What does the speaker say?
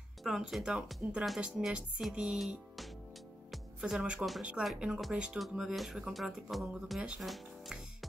Pronto, então durante este mês decidi fazer umas compras. Claro, eu não comprei isto tudo de uma vez, fui comprando tipo ao longo do mês, não é?